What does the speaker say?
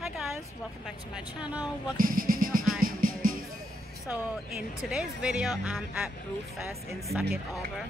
Hi guys, welcome back to my channel. Welcome to new. I am Maurice. So in today's video, I'm at Brewfest in Sackets Harbor.